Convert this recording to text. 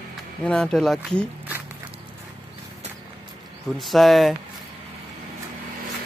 Ini ada lagi bonsai.